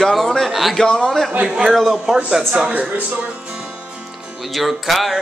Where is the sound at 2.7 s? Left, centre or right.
Right.